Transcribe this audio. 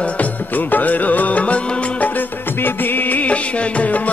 तुम्हरो मंत्र विभीषण।